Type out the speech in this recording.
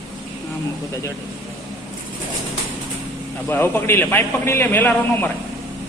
આમ બધા જડે. હા, હવે પકડી લે, પાઇપ પકડી લે, મેલારો ન મરે.